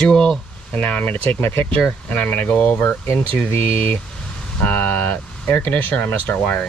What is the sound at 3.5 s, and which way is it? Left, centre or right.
Speech, left.